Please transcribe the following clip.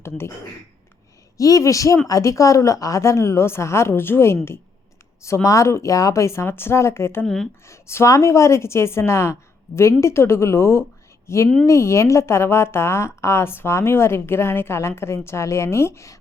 ఉంటుంది. ఈ విషయం అధికారుల ఆదరణలో సహా రుజువైంది. సుమారు 50 సంవత్సరాల క్రితం స్వామివారికి చేసిన వెండి తొడుగులు ఎన్ని ఏండ్ల తర్వాత ఆ స్వామివారి విగ్రహానికి అలంకరించాలి అని.